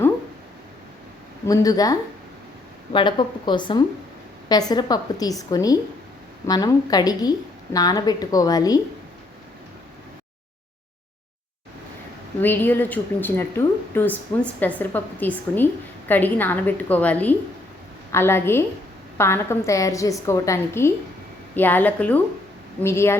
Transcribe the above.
ముందుగా వడపప్పు కోసం పెసరపప్పు తీసుకొని మనం కడిగి నానబెట్టుకోవాలి. వీడియోలో చూపించినట్టు 2 స్పూన్స్ పెసరపప్పు తీసుకుని కడిగి నానబెట్టుకోవాలి. అలాగే పానకం తయారు చేసుకోవటానికి యాలకులు, మిరియాలు.